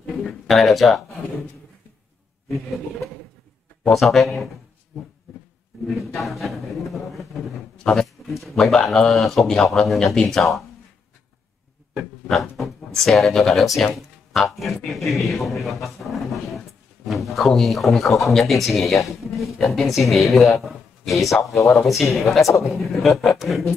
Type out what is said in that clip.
Cái này được chưa? Ủa sao thế? Sao thế? Mấy bạn nó không đi học nó nhắn tin chào à? Share lên cho cả lớp xem. À? Không nhắn tin xin nghỉ à? Nhắn tin xin nghỉ bây giờ nghỉ xong rồi bắt đầu mới xin thì có tác dụng.